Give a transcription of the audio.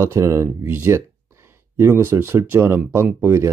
나타내는 위젯 이런 것을 설정하는 방법에 대한.